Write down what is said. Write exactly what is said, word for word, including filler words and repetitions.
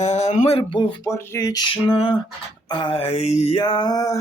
Мир був порічно, а я.